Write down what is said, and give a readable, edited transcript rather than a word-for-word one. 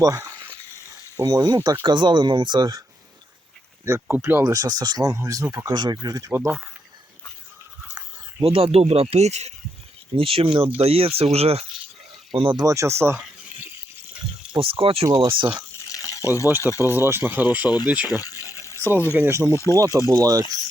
По-моєму, ну так казали нам це, як купляли, зараз я шлангу візьму, покажу, як біжить вода. Вода добра пить, нічим не віддає, це вже вона 2 часа поскачувалася. Ось бачите, прозрачна хороша водичка. Сразу, звісно, мутнувата була, як.